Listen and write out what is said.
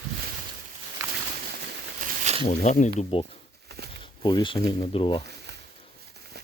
От, гарний дубок, повішений на дрова.